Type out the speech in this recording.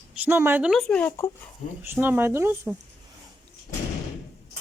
Şuna maydanoz mu Yakup? Şuna maydanoz mu?